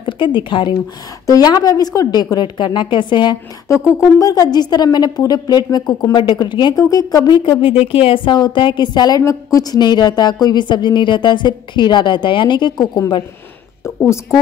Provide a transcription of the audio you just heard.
करके दिखा रही हूँ। तो यहाँ पे अब इसको डेकोरेट करना कैसे है, तो कुकुम्बर का जिस तरह मैंने पूरे प्लेट में कुकुम्बर डेकोरेट किया है, क्योंकि कभी कभी देखिए ऐसा होता है कि सैलेड में कुछ नहीं रहता, कोई भी सब्जी नहीं रहता है, सिर्फ खीरा रहता है यानी कि कुकुम्बर। तो उसको